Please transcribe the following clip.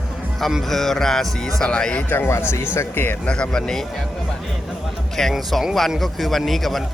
อำเภอราศีสไลยจังหวัดศรีสะเกษนะครับวันนี้ แข่ง 2 วันก็คือวันนี้กับวัน